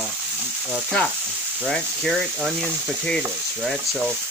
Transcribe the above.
COP, right? Carrot, onion, potatoes, right? So